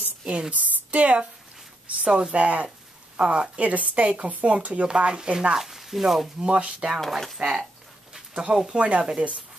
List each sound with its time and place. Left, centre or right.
0.3 s a woman's voice: right
2.0 s a woman's voice: centre
5.6 s speech: centre
6.4 s a woman's voice: right
7.0 s speech: centre
8.1 s a woman's voice: centre